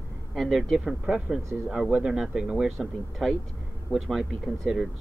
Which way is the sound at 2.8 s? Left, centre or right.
Centre.